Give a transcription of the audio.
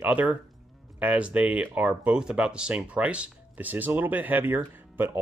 other, as they are both about the same price. This is a little bit heavier, but